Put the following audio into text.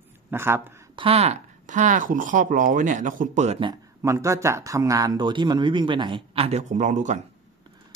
นะครับ ถ้าคุณครอบล้อไว้เนี่ย แล้วคุณเปิดเนี่ย มันก็จะทำงานโดยที่มันไม่วิ่งไปไหน อ่ะเดี๋ยวผมลองดูก่อน